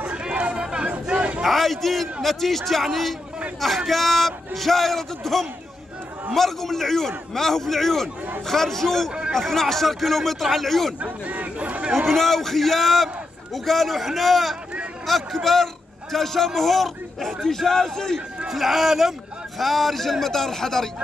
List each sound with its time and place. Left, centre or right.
0.1 s a sound: right
0.7 s chatter: right
1.4 s a man's voice: centre
11.0 s a sound: right
12.1 s a man's voice: centre
18.5 s a man's voice: centre